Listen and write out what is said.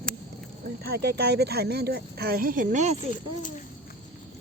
ถ่ายไกลๆไปถ่ายแม่ด้วย ถ่ายให้เห็นแม่สิ